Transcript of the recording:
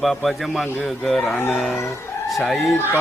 बापाच्या मांग घरानं शाही.